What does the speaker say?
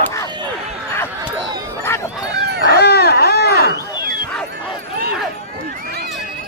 ఆ, ఆ.